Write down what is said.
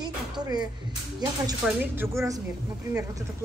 Которые я хочу померить другой размер. Например, вот это.